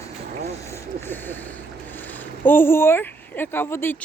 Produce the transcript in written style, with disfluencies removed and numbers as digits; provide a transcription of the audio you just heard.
Ого, яка водичка.